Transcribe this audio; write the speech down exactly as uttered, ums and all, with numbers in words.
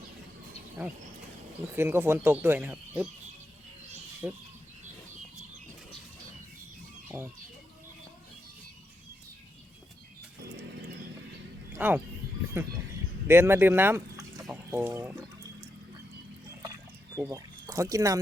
เอ้า เมื่อคืนก็ฝนตกด้วยนะครับอึ๊บ อึ๊บ อ๋อ เอ้า เดินมาดื่มน้ำโอ้โห ผู้บอกขอกินน้ำ